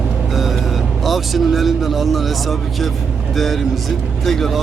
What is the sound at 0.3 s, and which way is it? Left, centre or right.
Speech, centre.